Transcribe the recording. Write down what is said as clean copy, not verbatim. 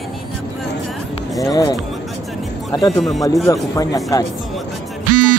Eh, hata tumemaliza kufanya kazi.